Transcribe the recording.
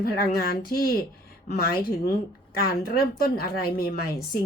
พลังงานที่หมายถึงการเริ่มต้นอะไรใหม่ๆสิ่ง